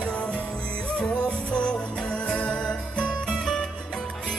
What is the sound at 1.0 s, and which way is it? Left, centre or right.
Music, left.